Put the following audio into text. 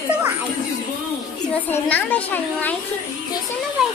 Like. Se vocês não deixarem like, a gente não vai.